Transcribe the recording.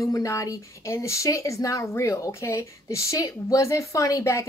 Illuminati, and the shit is not real, okay? The shit wasn't funny back